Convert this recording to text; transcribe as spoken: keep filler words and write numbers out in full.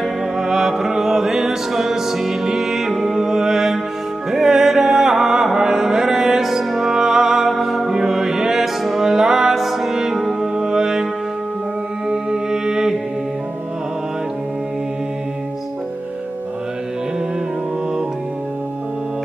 Prudens consilium per adversario Iesu latio Alleluia.